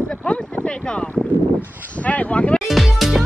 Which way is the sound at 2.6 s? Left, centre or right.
Centre.